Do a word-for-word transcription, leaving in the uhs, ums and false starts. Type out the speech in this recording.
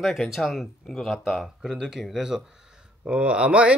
괜찮은 것 같다, 그런 느낌입니다. 그래서 어, 아마